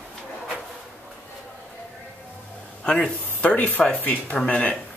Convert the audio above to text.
135 feet per minute.